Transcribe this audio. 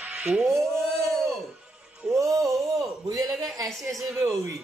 ओ, मुझे लगा ऐसे ऐसे भी होगी।